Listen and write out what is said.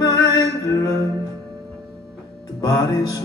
Reminder of the bodies.